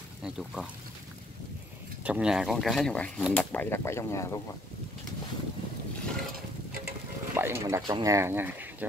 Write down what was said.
Đây chuột con. Trong nhà có một cái các bạn, mình đặt bẫy trong nhà luôn các bạn. Bẫy mình đặt trong nhà nha, chứ.